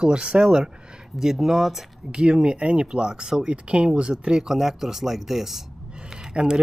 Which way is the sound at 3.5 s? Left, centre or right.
Right.